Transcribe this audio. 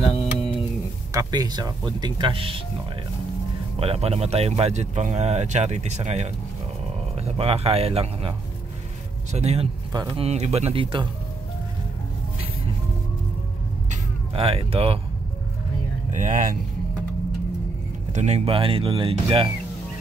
Ng kape saka konting cash, no? Kaya wala pa naman tayong budget pang charity sa ngayon. So sa mga kaya lang, no. So ano yun? Parang iba na dito. Ah, ito. Ayan. Ayan. Ito na yung bahay ni Lola Lydia.